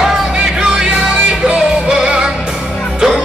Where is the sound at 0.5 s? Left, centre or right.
Centre.